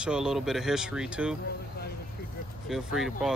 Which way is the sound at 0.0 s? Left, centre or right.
Centre.